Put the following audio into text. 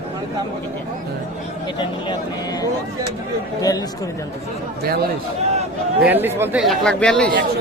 এটা নিলে আপনি 42 করে দেন তো। 42। 42 বলতে 1,42,000।